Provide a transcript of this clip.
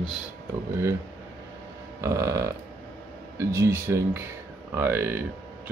Over here. G-Sync, I